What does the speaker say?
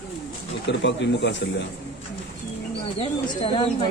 करपाक तुमी मुखार सरल्या? म्हाज्या मिस्टरान.